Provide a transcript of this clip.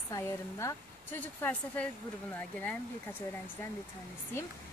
Yarımda çocuk felsefe grubuna gelen birkaç öğrenciden bir tanesiyim.